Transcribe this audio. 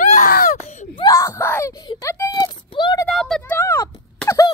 Ah! Bro, that thing exploded out the top.